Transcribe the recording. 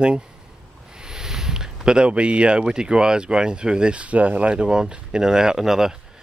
But there'll be Wittigoias growing through this later on, in and out another